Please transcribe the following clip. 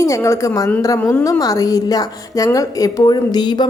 ഞങ്ങൾക്ക് മന്ത്രമൊന്നും അറിയില്ല. ഞങ്ങൾ എപ്പോഴും ദീപം.